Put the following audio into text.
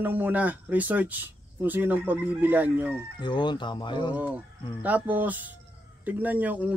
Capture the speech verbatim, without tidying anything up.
Ano muna, research kung sinong pabibilan nyo. Yun, tama yun. Oo. Mm. Tapos, tignan nyo kung